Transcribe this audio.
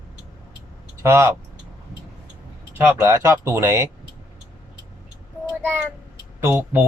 ชอบ ชอบเหรอ ชอบตู่ไหน ปูดำ ตูปู